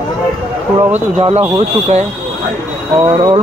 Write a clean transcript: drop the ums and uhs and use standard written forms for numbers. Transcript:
थोड़ा बहुत उजाला हो चुका है और।